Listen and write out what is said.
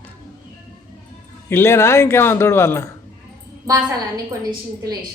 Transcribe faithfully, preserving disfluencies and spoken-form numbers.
ఇల్లేనా ఇంకేమైనా దూడవాలనా? బాసాలన్నీ కొన్ని సింకులు వేసి.